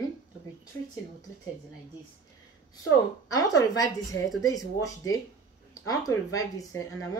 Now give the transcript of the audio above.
To be treated or treated like this. So I want to revive this hair. Today is wash day. I want to revive this hair and I want